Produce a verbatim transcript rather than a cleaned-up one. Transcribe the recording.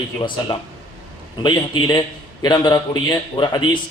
வஸல்லம். பைஹக்கியிலே இடம்பெறக்கூடிய ஒரு ஹதீஸ்.